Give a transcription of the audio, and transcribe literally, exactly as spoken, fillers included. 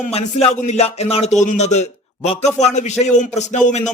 മനസ്സിലാകുന്നില്ല എന്നാണ് തോന്നുന്നത്. വഖഫാണ് വിഷയവും പ്രശ്നവുമെന്ന്.